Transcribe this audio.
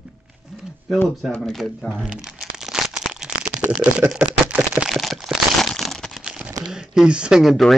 Philip's having a good time. He's singing Duran.